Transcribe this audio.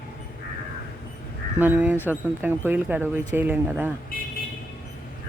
మనమేం స్వతంత్రంగా పొయ్యిల కాడ పోయి చేయలేం కదా.